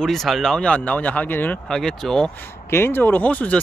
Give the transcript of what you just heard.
물이 잘 나오냐 안 나오냐 확인을 하겠죠. 개인적으로 호스.